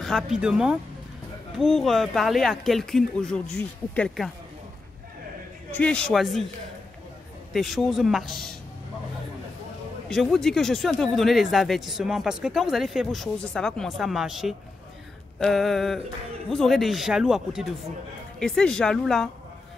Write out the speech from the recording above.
Rapidement pour parler à quelqu'un aujourd'hui ou quelqu'un. Tu es choisi. Tes choses marchent. Je vous dis que je suis en train de vous donner des avertissements parce que quand vous allez faire vos choses, ça va commencer à marcher. Vous aurez des jaloux à côté de vous. Et ces jaloux-là,